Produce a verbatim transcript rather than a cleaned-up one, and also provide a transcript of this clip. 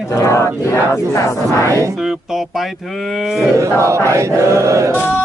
ตลอดที่รักที่สมัย สืบต่อไปเถิด สืบต่อไปเถิด